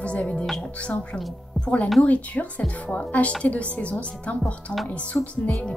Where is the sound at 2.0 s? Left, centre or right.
Left.